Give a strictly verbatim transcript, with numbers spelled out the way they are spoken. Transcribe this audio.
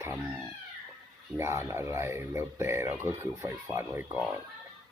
ทำงานอะไรแล้วแต่เราก็คือใฝ่ฝันไว้ก่อน